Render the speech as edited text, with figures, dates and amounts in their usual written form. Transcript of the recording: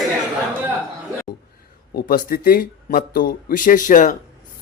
ಉಪಸ್ಥಿತಿ ಮತ್ತು ವಿಶೇಷ.